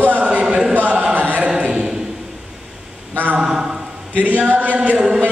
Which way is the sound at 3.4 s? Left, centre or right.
Centre.